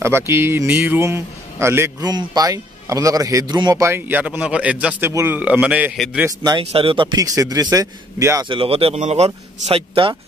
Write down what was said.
বাকী নি room, leg room পায়, আপোনালোকৰ হেডৰুমো পায়। ইয়াত আপোনালোকৰ এডজাষ্টেবল মানে হেডৰেষ্ট নাই, চাৰিওটা ফিক্স হেডৰেষ্টে দিয়া আছে। লগতে আপোনালোকৰ চাৰিটা।